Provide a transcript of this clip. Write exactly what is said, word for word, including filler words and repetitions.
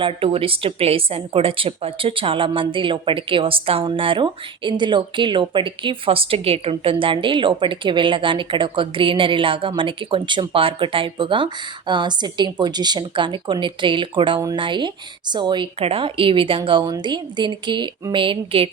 Tourist place అని కూడా చెప్పొచ్చు. చాలా మంది లోపలికి వస్తా ఉన్నారు. ఇందులోకి లోపలికి ఫస్ట్ గేట్ ఉంటుందండి. లోపలికి వెళ్ళగానే ఇక్కడ ఒక గ్రీనరీ లాగా మనకి కొంచెం పార్క్ టైపుగా సిట్టింగ్ పొజిషన్ కానీ కొన్ని ట్రీలు కూడా ఉన్నాయి. సో ఇక్కడ ఈ విధంగా ఉంది. దీనికి మెయిన్ గేట్.